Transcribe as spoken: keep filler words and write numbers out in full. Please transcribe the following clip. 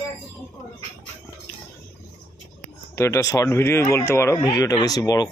তো এটা শর্ট ভিডিওই বলতে পারো, ভিডিওটা বেশি বড়।